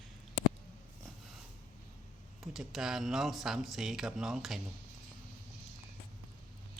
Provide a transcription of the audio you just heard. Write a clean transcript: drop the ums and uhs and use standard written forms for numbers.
ผู้จัดการน้องสามสีกับน้องไข่หนุก